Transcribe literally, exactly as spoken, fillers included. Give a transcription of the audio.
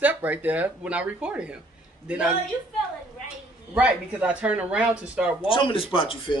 Up right there when I recorded him. Then I no, you fell in right here. Right, because I turned around to start walking. Show me the spot you fell.